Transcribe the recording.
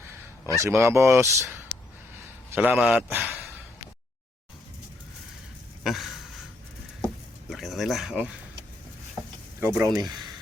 O, si mga boss. Salamat. Laki na nila, oh. Ikaw, Brownie.